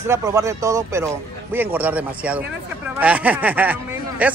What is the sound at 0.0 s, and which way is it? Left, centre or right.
Speech, centre.